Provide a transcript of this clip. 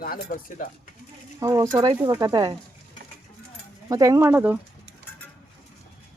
ನಾನು ಬರ್ಸಿಲ್ಲ. ಓ, ಸೊರೈತಿವ ಕತೆ. ಮತ್ತೆ ಹೆಂಗೆ ಮಾಡೋದು?